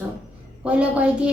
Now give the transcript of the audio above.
কইলে কয় কি।